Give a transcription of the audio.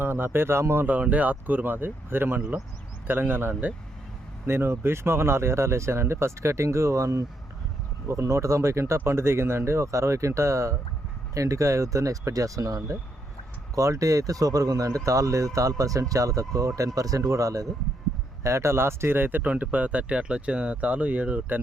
నా పేరు రామ్మోహన్ రావు అండి. ఆత్కూరు మాది, మధిర మండలం, తెలంగాణ అండి. నేను భీష్మ ఒక 4 ఎకరాలు వేసానండి. ఫస్ట్ కటింగ్ ఒక 190 కింటా పండు దిగిందండి. ఒక 60 కింటా ఎండికాయ అవుతుందని ఎక్స్పెక్ట్ చేస్తున్నాను అండి. క్వాలిటీ అయితే సూపర్గా ఉందండి. తాళ్ళు లేదు, తాళ్ళు పర్సెంట్ చాలా తక్కువ, 10% కూడా రాలేదు. ఏటా లాస్ట్ ఇయర్ అయితే 25-30 అట్లా వచ్చిన తాలు 7-10.